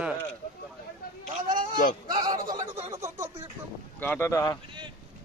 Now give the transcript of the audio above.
চল। কাঁটাটা।